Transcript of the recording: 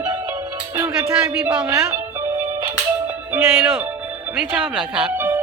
ลูกกระชากพี่บองแล้ว ไงลูก ไม่ชอบเหรอครับ?